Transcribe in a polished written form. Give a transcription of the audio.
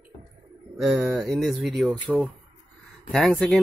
in this video. So thanks again.